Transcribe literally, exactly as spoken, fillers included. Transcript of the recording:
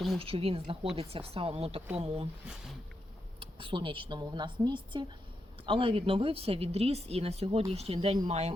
Тому що він знаходиться в самому такому сонячному в нас місці, але відновився, відріс, і на сьогоднішній день маємо.